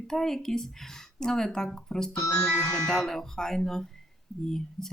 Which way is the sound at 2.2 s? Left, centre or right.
Left.